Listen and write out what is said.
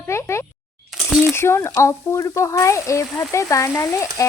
ভীষণ অপূর্ব হয় এভাবে বানালে।